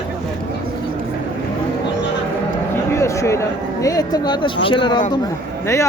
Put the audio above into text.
Gidiyoruz şöyle. Ne ettin kardeş, bir şeyler aldın mı? Neyi?